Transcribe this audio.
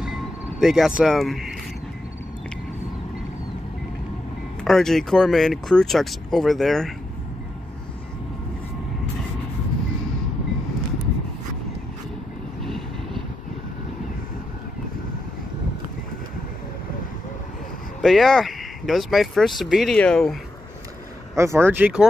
They got some RJ Corman crew trucks over there. But yeah, that was my first video of RJ Corman.